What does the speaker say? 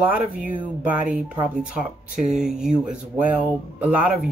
A lot of you, body probably talked to you as well. A lot of